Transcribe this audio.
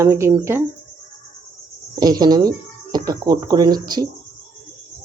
আমি ডিমটা এইখানে আমি একটা কোট করে নিচ্ছি।